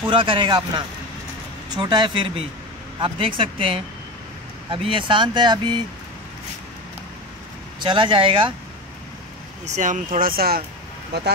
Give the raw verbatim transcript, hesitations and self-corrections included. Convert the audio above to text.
पूरा करेगा अपना, छोटा है फिर भी। आप देख सकते हैं अभी ये शांत है, अभी चला जाएगा। इसे हम थोड़ा सा बता।